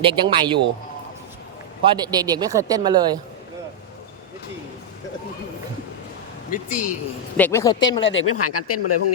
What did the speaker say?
เด็กยังใหม่อยู่ เพราะเด็กเด็กไม่เคยเต้นมาเลย ไม่จริง ไม่จริง เด็กไม่เคยเต้นมาเลย เด็กไม่ผ่านการเต้นมาเลยพวก